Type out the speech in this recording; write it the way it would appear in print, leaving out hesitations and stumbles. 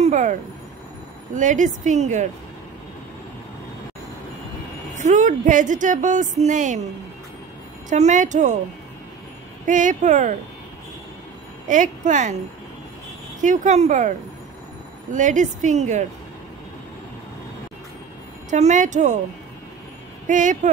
Ladies finger. Fruit vegetables name: tomato, pepper, eggplant, cucumber, ladies finger. Tomato, pepper.